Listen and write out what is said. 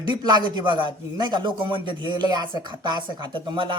Deep लागते बघा, नाही का? लोक म्हणतात हे लय असं खाता असं खाता, तर मला.